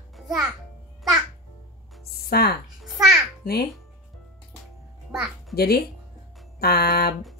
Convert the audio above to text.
Za. Ta. Sa. Sa. Nih. Ba. Jadi tab.